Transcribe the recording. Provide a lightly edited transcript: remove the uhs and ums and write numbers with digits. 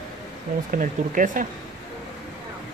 Vamos con el turquesa.